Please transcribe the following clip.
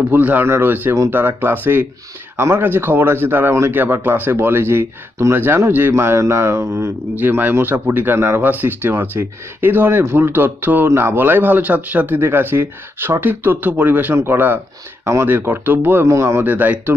ভুল ধারণা রয়েছে এবং তারা ক্লাসে, আমার কাছে খবর আছে, তারা অনেকে আবার ক্লাসে বলে যে তোমরা জানো যে মাইমোসা pudica nervous system আছে। এই ধরনের ভুল তথ্য না বলাই ভালো ছাত্রছাত্রীদের কাছে। সঠিক তথ্য পরিবেশন করা আমাদের কর্তব্য এবং আমাদের দায়িত্ব।